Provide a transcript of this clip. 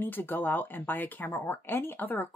Need to go out and buy a camera or any other